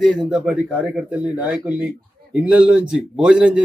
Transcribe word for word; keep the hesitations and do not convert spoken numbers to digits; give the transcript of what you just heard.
Janata party కార్యకర్తల్ని, నాయకుల్ని ఇళ్లల్లోంచి భోజనం.